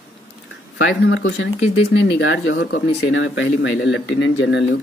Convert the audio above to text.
5 number question है, किस देश ने निगार जौहर को अपनी सेना में पहली महिला लेफ्टिनेंट जनरल नियुक्त